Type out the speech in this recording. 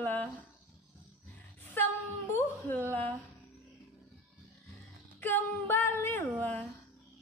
Sembuhlah, kembalilah.